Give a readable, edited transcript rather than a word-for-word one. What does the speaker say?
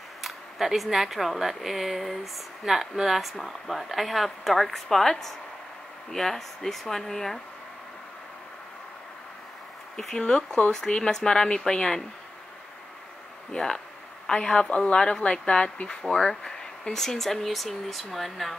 That is natural. That is not melasma. But I have dark spots. Yes, this one here. If you look closely, mas marami pa yan. Yeah, I have a lot of like that before. And since I'm using this one now,